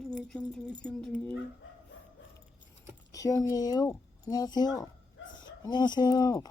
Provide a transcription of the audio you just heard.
귀염둥이, 귀염둥이. 귀염이에요. 안녕하세요. 안녕하세요.